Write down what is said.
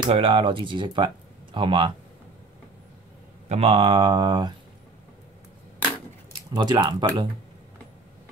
佢啦，攞支紫色筆，好嘛？咁啊，攞支藍筆啦。